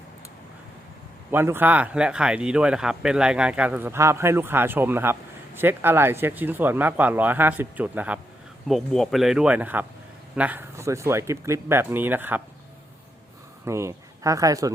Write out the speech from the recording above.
วันทุกค้าและขายดีด้วยนะครับ เป็นรายงานการตรวจสภาพให้ลูกค้าชมนะครับ เช็คอะไรเช็คชิ้นส่วนมากกว่า 150 จุดนะครับ บวกบวกไปเลยด้วยนะครับนะสวยๆกริบๆแบบนี้นะครับ นี่ถ้าใครสน